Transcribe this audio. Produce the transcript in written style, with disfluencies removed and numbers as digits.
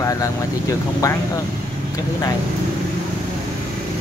Lại là ngoài thị trường không bán cái thứ này.